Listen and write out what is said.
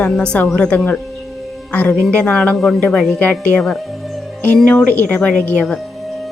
തന്ന സൗഹൃദങ്ങൾ, അറിവിന്റെ നാളം കൊണ്ട് വഴികാട്ടിയവർ, എന്നോട് ഇടപഴകിയവർ.